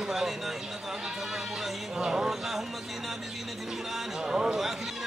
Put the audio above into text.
علينا إنك أنت التواب الرحيم. اللهم زينا بزينة القرآن وأكرمنا.